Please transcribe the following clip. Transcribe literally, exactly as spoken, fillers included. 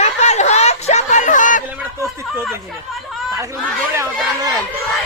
সফল হোক, সফল হোক। অস্তিত্ব দেখি না। তার কিন্তু দৌড়ে আমাদের।